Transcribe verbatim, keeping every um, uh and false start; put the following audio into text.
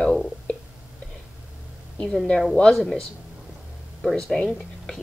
Even there was a Miss Brisbank.